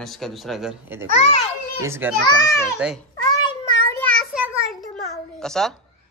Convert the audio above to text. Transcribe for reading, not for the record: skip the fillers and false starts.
इसका दूसरा घर, ये देखो, इस घर में कनिष्क रहता है। कसा?